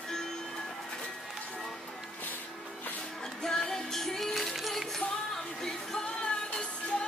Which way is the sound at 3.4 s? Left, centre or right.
Centre.